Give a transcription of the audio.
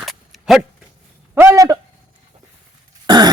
हट। ओ लट।